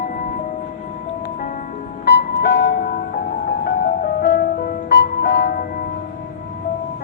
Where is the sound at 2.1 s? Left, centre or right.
Left.